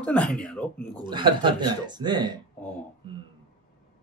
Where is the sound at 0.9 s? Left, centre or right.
Centre.